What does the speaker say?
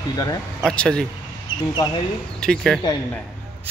Pillar है। अच्छा जी। इनका है ये। ठीक है। C10 में है।